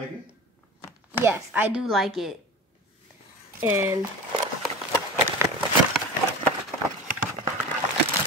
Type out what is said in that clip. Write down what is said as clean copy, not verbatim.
Like it? Yes, I do like it. And.